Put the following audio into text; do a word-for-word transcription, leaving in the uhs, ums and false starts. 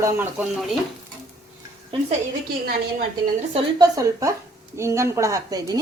ಮಾಡ್ಕೊಂಡು ನೋಡಿ ಫ್ರೆಂಡ್ಸ್. ಇದಕ್ಕೆ ಈಗ ನಾನು ಏನು ಮಾಡ್ತೀನಿ ಅಂದರೆ ಸ್ವಲ್ಪ ಸ್ವಲ್ಪ ಹಿಂಗನ್ನು ಕೂಡ ಹಾಕ್ತಾ ಇದ್ದೀನಿ.